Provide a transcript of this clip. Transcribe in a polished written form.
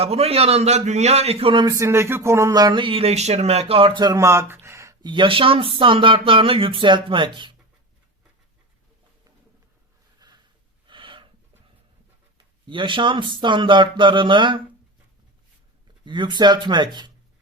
Bunun yanında dünya ekonomisindeki konumlarını iyileştirmek, artırmak, yaşam standartlarını yükseltmek. Yaşam standartlarını yükseltmek.